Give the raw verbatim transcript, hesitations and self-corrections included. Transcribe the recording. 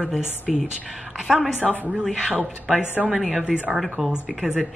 This speech, I found myself really helped by so many of these articles because it